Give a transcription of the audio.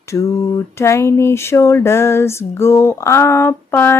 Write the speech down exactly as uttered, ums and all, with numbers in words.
Two tiny shoulders go up.